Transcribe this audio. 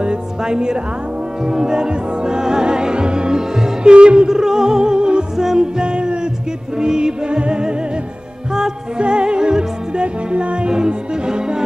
Soll's bei mir anders sein? Im großen Weltgetriebe hat selbst der kleinste Stein.